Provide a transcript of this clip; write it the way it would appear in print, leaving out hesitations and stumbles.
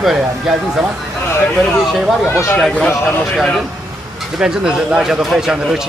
Böyle yani geldiğin zaman hep böyle bir şey var ya, hoş geldin, hoş geldin, hoş geldin. 这边真的是大家都非常的热情。